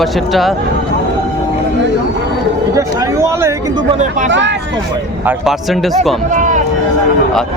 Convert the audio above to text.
পাশেরটা? এটা সাইওয়ালে, কিন্তু মানে পার্সেন্টেজ কম হয়। আর পার্সেন্টেজ কম।